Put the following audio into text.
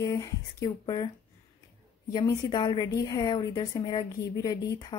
ये इसके ऊपर यम्मी सी दाल रेडी है और इधर से मेरा घी भी रेडी था।